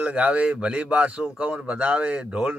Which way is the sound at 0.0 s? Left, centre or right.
Centre.